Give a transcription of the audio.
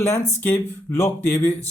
Landscape Lock diye bir